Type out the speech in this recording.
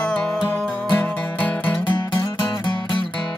(no speech)